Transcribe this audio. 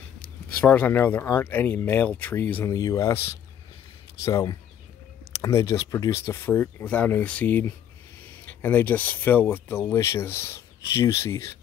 As far as I know, there aren't any male trees in the U.S., so they just produce the fruit without any seed, and they just fill with delicious, juicy,